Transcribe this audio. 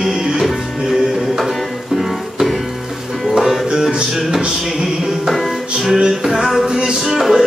天，我的痴心是到底是为。